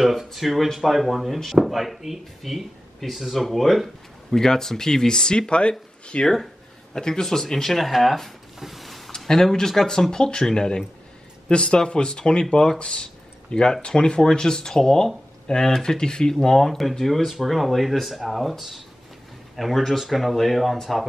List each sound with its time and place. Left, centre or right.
0.0 s speech: centre
4.3 s speech: centre
6.3 s speech: centre